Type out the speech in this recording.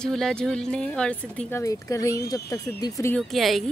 झूला झूलने और सिद्धि का वेट कर रही हूँ जब तक सिद्धि फ्री होके आएगी।